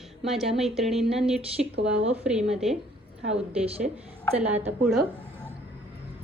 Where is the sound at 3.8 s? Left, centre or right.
Centre.